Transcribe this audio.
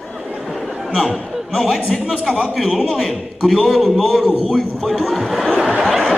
Não, não vai dizer que meus cavalos crioulos morreram. Crioulo, louro, ruivo, foi tudo. Tudo.